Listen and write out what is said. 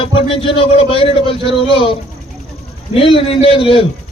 ఎప్పటి నుంచినో కూడా బైరెడ్డిపల్లి చెరువులో నీళ్లు నిండేది లేదు.